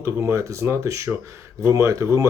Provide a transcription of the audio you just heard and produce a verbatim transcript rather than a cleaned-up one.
Ви маєте знати, що ви маєте вимагати.